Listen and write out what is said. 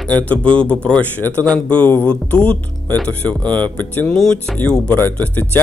Это было бы проще. Это надо было вот тут это все подтянуть и убрать. То есть ты